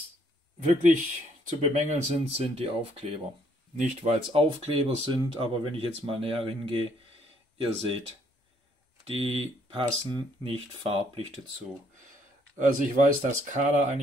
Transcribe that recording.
Wirklich zu bemängeln sind, sind die Aufkleber. Nicht, weil es Aufkleber sind, aber wenn ich jetzt mal näher hingehe, ihr seht, die passen nicht farblich dazu. Also ich weiß, dass Kahla